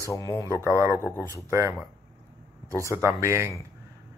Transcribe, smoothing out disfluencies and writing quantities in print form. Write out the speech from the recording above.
Es un mundo, cada loco con su tema. Entonces también.